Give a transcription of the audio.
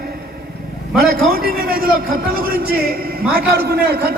మన కౌండిన్య నదిలో కట్టల గురించి మాట్లాడుకునే కట్ట.